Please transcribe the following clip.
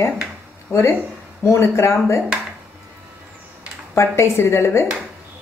ஒரு 3 கிராம்பு, பட்டை சிறிதளவு.